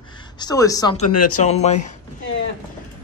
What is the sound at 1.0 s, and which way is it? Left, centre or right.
Speech, left.